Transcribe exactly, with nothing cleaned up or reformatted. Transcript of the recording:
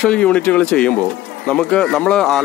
യൂണിറ്റുകൾ ചെയ്യുമ്പോൾ നമുക്ക് നമ്മൾ.